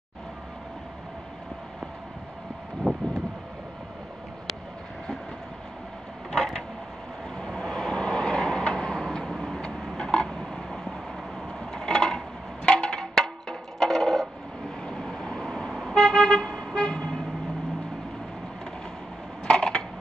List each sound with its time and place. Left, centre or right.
2.8 s wind: centre
6.3 s a sound: centre
7.3 s vehicle: centre
9.6 s vehicle: centre
11.7 s a sound: centre
12.6 s music: centre
14.9 s vehicle: centre
19.4 s crushing: centre